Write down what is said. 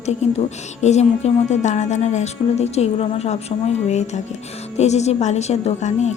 কিন্তু এই যে মুখের মধ্যে দানা দানা র্যাশগুলো দেখছো, এগুলো আমার সব সময় হয়েই থাকে। তো এই যে বালিশের দোকানে।